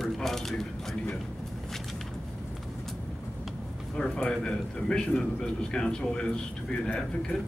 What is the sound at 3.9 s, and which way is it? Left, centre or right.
A man's voice, centre.